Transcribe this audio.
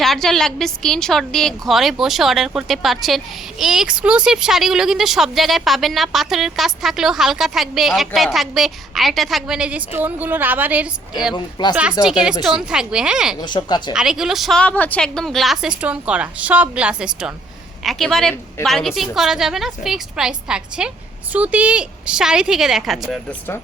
যার যার লাগবে স্ক্রিনশট দিয়ে ঘরে বসে অর্ডার করতে পারছেন। এই এক্সক্লুসিভ শাড়িগুলো কিন্তু সব জায়গায় পাবেন না। পাথরের কাজ থাকলেও হালকা থাকবে, একটাই থাকবে, আরেকটা থাকবে না। এই যে স্টোনগুলো রাবারের, এবং প্লাস্টিক দেওয়া থাকবে প্লাস্টিকের স্টোন থাকবে, হ্যাঁ। এগুলো সব কাচের। আর এগুলো সব হচ্ছে একদম গ্লাস স্টোন করা, সব গ্লাস স্টোন, একেবারে এটা হলো বার্গেটিং করা যাবে না, ফিক্সড প্রাইস থাকছে। শ্রুতি শাড়ি থেকে দেখাচ্ছে। অ্যাড্রেসটা।